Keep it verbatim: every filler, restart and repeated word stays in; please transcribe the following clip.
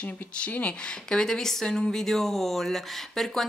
Piccini che avete visto in un video haul. Per quanto